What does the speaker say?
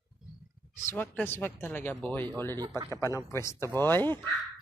Swak na swak talaga, boy. O, lilipat ka pa ng pwesto, boy.